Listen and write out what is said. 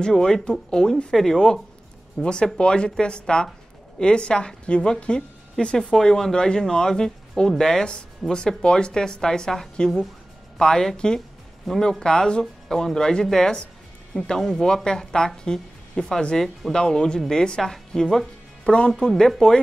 8 ou inferior, você pode testar esse arquivo aqui. E se for o Android 9 ou 10, você pode testar esse arquivo Pie aqui. No meu caso é o Android 10, então vou apertar aqui e fazer o download desse arquivo aqui. Pronto, depois